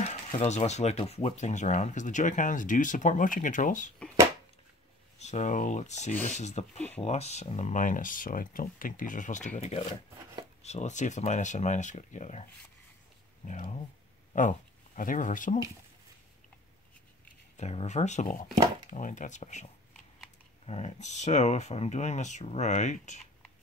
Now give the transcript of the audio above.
For those of us who like to whip things around, because the Joy-Cons do support motion controls. So let's see, this is the plus and the minus, so I don't think these are supposed to go together. So let's see if the minus and minus go together. No. Oh, are they reversible? They're reversible. Oh, ain't that special. All right, so if I'm doing this right,